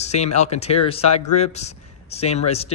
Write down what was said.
Same Alcantara side grips, same red